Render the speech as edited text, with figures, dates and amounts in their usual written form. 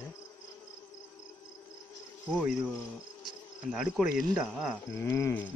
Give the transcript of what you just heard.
ஓ, இது அந்த அடுக்கோட எண்டா? ம்.